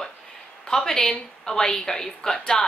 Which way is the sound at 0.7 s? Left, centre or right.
Centre.